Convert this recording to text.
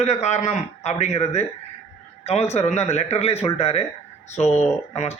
காரணம் அப்படிங்கிறது கமல் சார் வந்து அந்த லெட்டர்லேயே சொல்லிட்டாரு. ஸோ நம்ம.